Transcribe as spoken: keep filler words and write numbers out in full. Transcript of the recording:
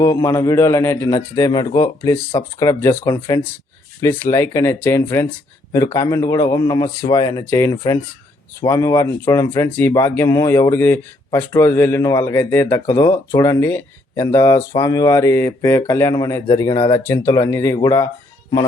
మన వీడియోలు అనేవి నచ్చితే మటుకు ప్లీజ్ సబ్స్క్రైబ్ చేసుకోండి friends. Please like అనేది చేయండి ఫ్రెండ్స్. మీరు కామెంట్ కూడా ఓం నమ శివాయ అని చేయండి ఫ్రెండ్స్. స్వామివారిని చూడండి ఫ్రెండ్స్. ఈ భాగ్యము ఎవరికి ఫస్ట్ రోజు వెళ్ళిన వాళ్ళకైతే దక్కదు. చూడండి ఎంత స్వామివారి కళ్యాణం అనేది జరిగినది. అత్యంతలు అన్ని కూడా మన.